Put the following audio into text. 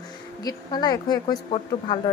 গীতমালা 121 পদটো ভালদৰে।